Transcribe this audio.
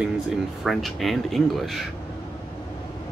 Sings in French and English.